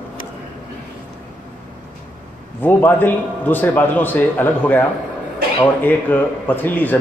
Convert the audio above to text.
वो बादल दूसरे बादलों से अलग हो गया और एक पथरीली।